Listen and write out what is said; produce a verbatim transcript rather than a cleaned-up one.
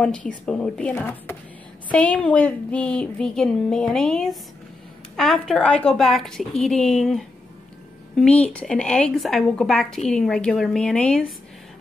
One teaspoon would be enough. Same with the vegan mayonnaise. After I go back to eating meat and eggs, I will go back to eating regular mayonnaise.